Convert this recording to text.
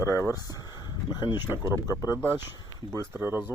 Реверс, механічна коробка передач, быстрый.